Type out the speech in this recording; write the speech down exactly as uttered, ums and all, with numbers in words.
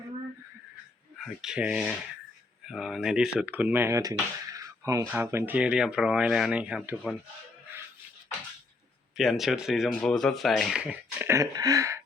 โอเค เอ่อในที่สุดคุณแม่ก็ถึง ห้องพักเป็นที่เรียบร้อยแล้วนะครับ ทุกคน เปลี่ยนชุดสีชมพูสดใส